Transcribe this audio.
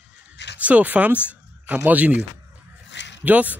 So fams, I'm urging you, just